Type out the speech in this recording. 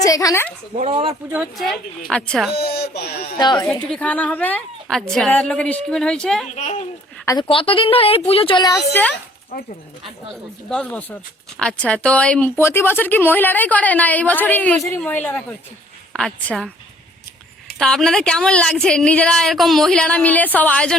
এখানে বড় বাবার পুজো হচ্ছে। আচ্ছা, তো খিচুড়ি খাওয়ানো হবে। আচ্ছা। লোকের স্কিমের হয়েছে। আচ্ছা, কতদিন ধরে এই পুজো চলে আসছে? 10 বছর। আচ্ছা, তো এই প্রতি বছর কি মহিলারাই করে না এই বছরই? এই বছরই মহিলারা করছে। আচ্ছা, তা আপনাদের কেমন লাগছে নিজেরা এরকম মহিলারা মিলে সব আয়োজন?